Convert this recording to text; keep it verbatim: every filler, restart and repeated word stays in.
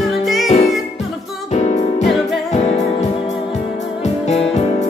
A dance, gonna funk and around.